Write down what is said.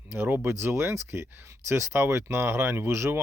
Робить Зеленський, це ставить на грань виживання.